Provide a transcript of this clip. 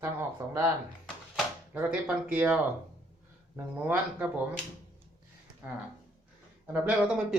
ทางออกสองด้าน แล้วก็เทปพันเกลียว หนึ่งม้วนครับผม อันดับแรกเราต้องไปเปลี่ยน